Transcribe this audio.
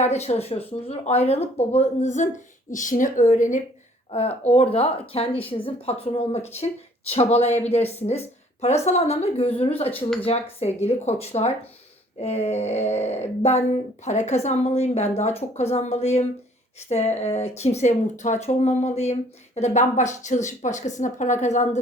Yerde çalışıyorsunuzdur. Ayrılıp babanızın işini öğrenip orada kendi işinizin patronu olmak için çabalayabilirsiniz. Parasal anlamda gözünüz açılacak sevgili koçlar. Ben para kazanmalıyım, ben daha çok kazanmalıyım. İşte kimseye muhtaç olmamalıyım. Ya da ben çalışıp başkasına para kazandırmalıyım.